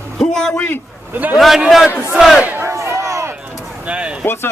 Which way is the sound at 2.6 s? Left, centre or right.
Right.